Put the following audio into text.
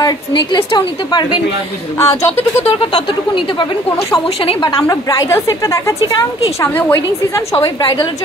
নেকলেসটাও নিতে পারবেন, যতটুকু দরকার ততটুকু নিতে পারবেন, কোনো সমস্যা নেই। বাট আমরা ব্রাইডাল সেটটা দেখাচ্ছি কারণ কি সামনে ওয়েডিং সিজন, সবাই ব্রাইডালের জন্য।